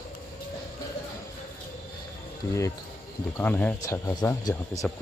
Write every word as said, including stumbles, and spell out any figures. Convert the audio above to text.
तो ये एक दुकान है अच्छा खासा, जहाँ पे सब।